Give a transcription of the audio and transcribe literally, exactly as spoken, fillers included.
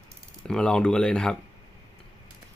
มาลองดูกันเลยนะครับ